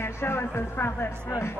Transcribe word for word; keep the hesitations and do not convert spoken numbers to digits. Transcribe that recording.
Show us those front lips really.